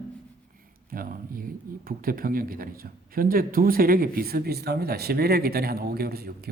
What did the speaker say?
이 북태평양 기단이죠. 현재 두 세력이 비슷비슷합니다. 시베리아 기단이 한 5개월에서 6개월.